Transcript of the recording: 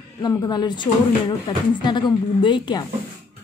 നമുക്ക് നല്ലൊരു ചോറിന്റെ ടച്ചിങ്സിനായിട്ടൊക്കെ ഉപയോഗിക്കാം.